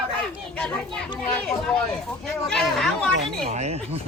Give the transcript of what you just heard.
หลาย